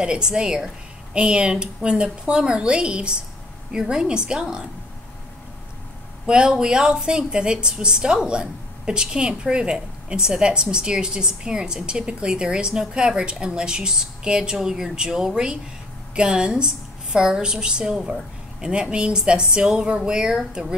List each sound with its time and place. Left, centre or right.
0.0 s a woman's voice: centre
6.2 s a woman's voice: centre